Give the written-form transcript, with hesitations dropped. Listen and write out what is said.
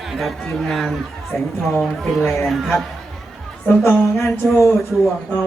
ครับทีมงานแสงทองฟินแลนด์ครับ ส่งต่องานโชว์ช่วงต่อ